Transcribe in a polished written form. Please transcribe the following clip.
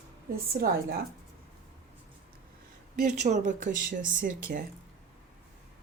Ve sırayla 1 çorba kaşığı sirke,